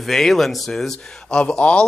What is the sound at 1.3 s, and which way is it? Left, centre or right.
Speech, centre.